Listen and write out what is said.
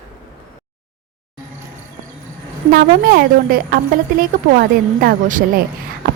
നവമി ആയതുകൊണ്ട് അമ്പലത്തിലേക്ക് പോവാതെ എന്താഘോഷമല്ലേ.